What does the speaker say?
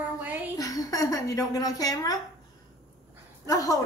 Away. You don't get on camera? No, hold.